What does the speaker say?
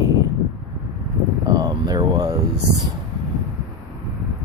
There was.